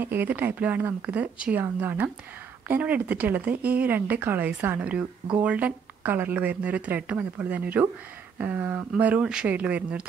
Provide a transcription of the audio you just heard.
ഏത് ടൈപ്പിലാണ് നമുക്കിത് ചെയ്യാവുന്നതാണ്. ഞാനിവിടെ എടുത്തിട്ടുള്ളത് ഈ രണ്ട് കളേഴ്സാണ്. ഒരു ഗോൾഡൻ കളറിൽ വരുന്നൊരു ത്രെഡും അതുപോലെ തന്നെ ഒരു മെറൂൺ ഷെയ്ഡിൽ വരുന്നൊരു.